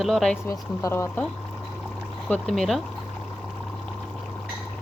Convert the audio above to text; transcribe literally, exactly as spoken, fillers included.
ఇందులో రైస్ వేసుకున్న తర్వాత కొత్తిమీర.